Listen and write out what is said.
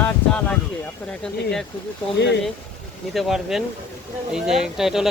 যা লাগবে আপনারা এখান থেকে খুবই কম দামে নিতে পারবেন। এই যে এটা হলো।